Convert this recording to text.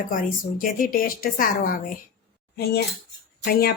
કરીશું, જેથી ટેસ્ટ સારો આવે. અહીંયા.